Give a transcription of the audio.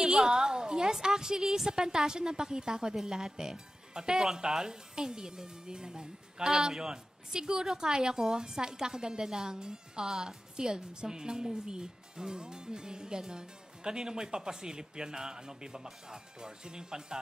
Diba? Oo. Yes, actually, sa Pantasya napakita ko din lahat eh. Pati frontal? Eh, hindi naman. Kaya mo yon? Siguro kaya ko sa ikakaganda ng film, ng movie. Ganon. Kanino mo ipapasilip yan na ano, Viva Max actor? Sino yung